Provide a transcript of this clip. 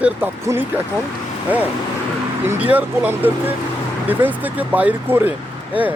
তাৎক্ষণিক এখন, হ্যাঁ, ইন্ডিয়ার গোলামদেরকে ডিফেন্স থেকে বাইর করে, হ্যাঁ।